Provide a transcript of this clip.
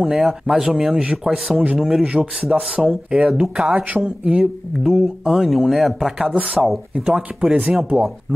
Né, mais ou menos de quais são os números de oxidação do cátion e do ânion, né, para cada sal. Então aqui, por exemplo, ó,